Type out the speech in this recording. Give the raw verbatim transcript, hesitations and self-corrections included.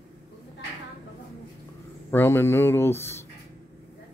Ramen noodles.